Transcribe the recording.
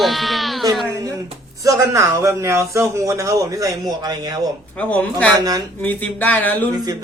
เป็นเสื้อกันหนาวแบบแนวเสื้อฮูดนะครับผมที่ใส่หมวกอะไรเงี้ยครับผม ครับผม ประมาณนั้น มีซิปได้นะรุ่น มีซิป